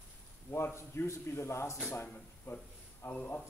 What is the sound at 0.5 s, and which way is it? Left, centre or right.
A man's voice, left.